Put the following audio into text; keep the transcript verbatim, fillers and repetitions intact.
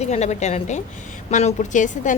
ఎండబెట్టానంటే మనం ఇప్పుడు చేసేదాన్ని.